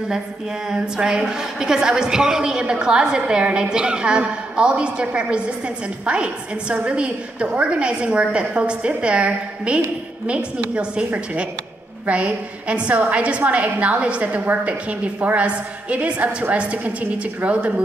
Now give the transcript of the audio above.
Lesbians, right? Because I was totally in the closet there and I didn't have all these different resistance and fights. And so really the organizing work that folks did there makes me feel safer today, right? And so I just want to acknowledge that the work that came before us, it is up to us to continue to grow the movement.